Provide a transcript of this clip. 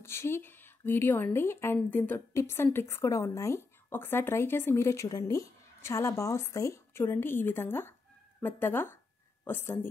మంచి వీడియో అండి. అండ్ దీంతో tips and tricks కూడా ఉన్నాయి. ఒకసారి ట్రై చేసి మీరే చూడండి, చాలా బాగా వస్తాయి. చూడండి, ఈ విధంగా మెత్తగా వస్తుంది.